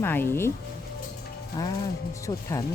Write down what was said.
아이. 아, 쇼탄.